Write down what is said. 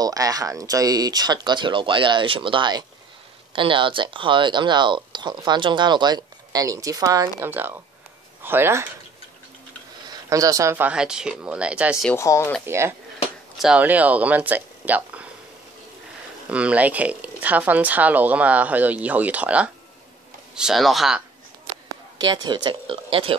行最出嗰條路軌㗎啦，全部都係。跟住就直去，咁就同翻中間路軌連接翻，咁就去啦。咁就相反係屯門嚟，即係兆康嚟嘅，就呢度咁樣直入，唔理其他分岔路噶嘛，去到2號月台啦，上落客，跟一條直一條。